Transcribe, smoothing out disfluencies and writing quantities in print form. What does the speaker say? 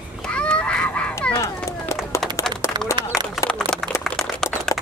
না।